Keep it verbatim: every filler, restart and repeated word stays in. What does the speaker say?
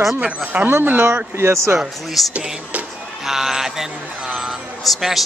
I remember, I remember Narc, yes, sir. Uh, police game. Uh, then um, Smash.